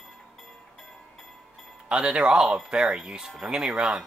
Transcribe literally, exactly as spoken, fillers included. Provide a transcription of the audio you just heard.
Although they're all very useful, don't get me wrong.